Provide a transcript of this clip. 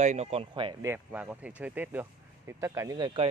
Cây nó còn khỏe đẹp và có thể chơi Tết được. Thì tất cả những cái cây.